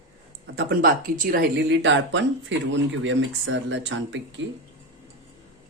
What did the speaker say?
आता आपण बाकीची राहिलेली डाळ पण फिरवून घेऊया मिक्सरला छानपैकी.